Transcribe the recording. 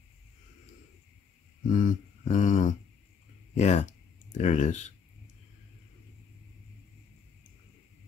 I don't know. Yeah, there it is.